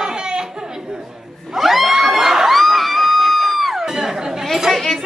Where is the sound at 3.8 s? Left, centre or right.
Centre.